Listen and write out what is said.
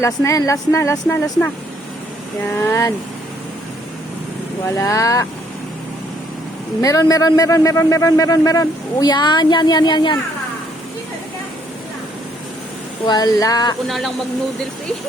Last na yan, last na, last na, last na. Yan. Wala. Meron, meron, meron, meron, meron, meron, meron. Oh, yan, yan, yan, yan, yan. Wala. Ko na lang mag-noodles eh.